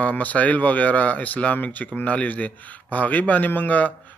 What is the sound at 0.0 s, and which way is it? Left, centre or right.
Speech, left.